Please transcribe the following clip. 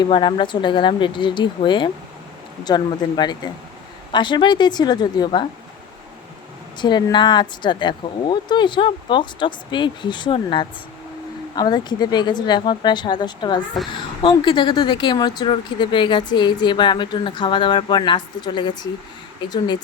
এবার আমরা চলে গেলাম রেডি রেডি হয়ে জন্মদিন বাড়িতে। পাশের বাড়িতেই ছিল যদিও বা। ছেলের নাচটা দেখো, ও তো এসব বক্স টক্স পেয়ে ভীষণ নাচ। আমাদের খিদে পেয়ে গেছিলো, এখন প্রায় 10:30 বাজছে। অঙ্কিতাকে তো দেখে মনে হচ্ছিলো ওর খিদে পেয়ে গেছে। এই যে এবার আমি একটু খাওয়া দাওয়ার পর নাচতে চলে গেছি, একটু নেচে।